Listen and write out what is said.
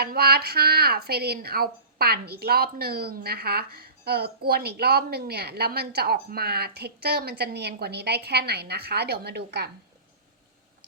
ว่าถ้าเฟรินเอาปั่นอีกรอบนึงนะคะ กวนอีกรอบนึงเนี่ย แล้วมันจะออกมา texture มันจะเนียนกว่านี้ได้แค่ไหนนะคะ เดี๋ยวมาดูกัน